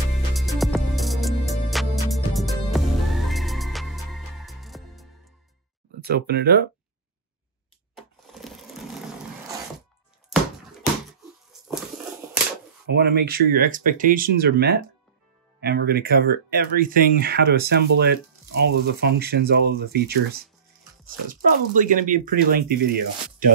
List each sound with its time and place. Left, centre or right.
0.3 s music: centre
6.0 s speech: right
7.9 s a sound: centre
12.8 s speech: right